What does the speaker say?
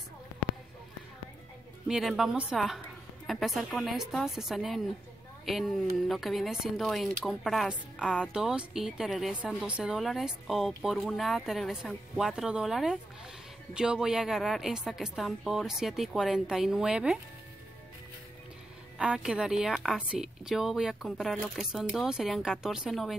Miren, vamos a empezar con estas. Están en lo que viene siendo en compras a 2 y te regresan $12 o por una te regresan $4. Yo voy a agarrar esta que están por $7.49. Ah, quedaría así. Yo voy a comprar lo que son dos, serían $14.99.